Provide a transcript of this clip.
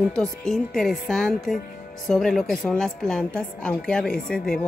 Puntos interesantes sobre lo que son las plantas, aunque a veces debo